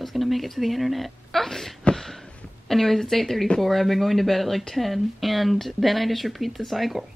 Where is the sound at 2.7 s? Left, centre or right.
Centre.